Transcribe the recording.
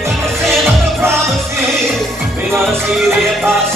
Got to stand on the promises. We're gonna see the impossible.